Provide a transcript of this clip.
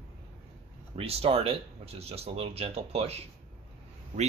Restart it, which is just a little gentle push.